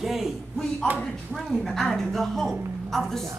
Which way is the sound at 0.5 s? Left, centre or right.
Centre.